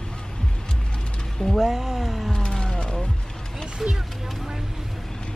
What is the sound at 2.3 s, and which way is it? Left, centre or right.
Vehicle, left.